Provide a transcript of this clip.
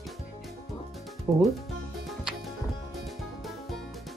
Hoved.